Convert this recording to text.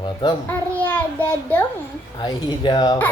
അറിയാതതും. Airavatam.